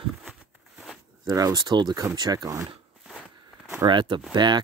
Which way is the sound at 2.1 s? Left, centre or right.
Right.